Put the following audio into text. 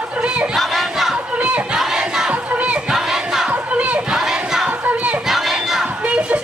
国民。なめんな。国民。なめんな。国民。なめんな。国民。なめんな。国民。なめんな。民主。